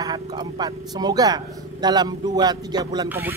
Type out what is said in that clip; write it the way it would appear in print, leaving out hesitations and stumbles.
Tahap keempat. Semoga dalam 2-3 bulan kemudian.